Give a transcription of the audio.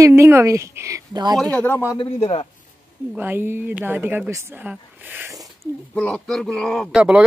Evening अभी दादी। Hydra मारने भी नहीं दे रहा। भाई दादी का गुस्सा। ब्लॉकर गुलाब। क्या ब्लॉगर।